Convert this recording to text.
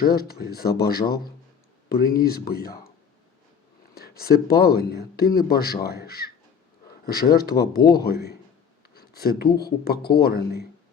Жертви забажав, приніс би я. Всепалення ти не бажаєш. Жертва Богові – це дух упокорений.